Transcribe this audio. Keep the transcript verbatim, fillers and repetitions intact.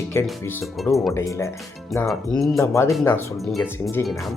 Chicken piece கூட உடையல. நான் இந்த மாதிரி நான் சொல் நீங்கள் செஞ்சீங்கன்னா.